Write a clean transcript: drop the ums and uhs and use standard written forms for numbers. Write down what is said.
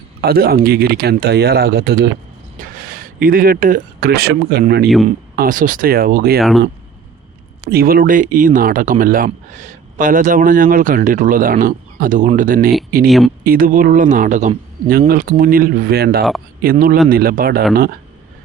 അത് അംഗീകരിക്കാൻ തയ്യാറാകാത്തത്? ഇത് കേട്ട് കൃഷും കൺമണിയും അസ്വസ്ഥയാവുകയാണ്. ഇവളുടെ ഈ നാടകമെല്ലാം പലതവണ ഞങ്ങൾ കണ്ടിട്ടുള്ളതാണ്. അതുകൊണ്ട് തന്നെ ഇനിയും ഇതുപോലുള്ള നാടകം ഞങ്ങൾക്ക് മുന്നിൽ വേണ്ട എന്നുള്ള നിലപാടാണ്.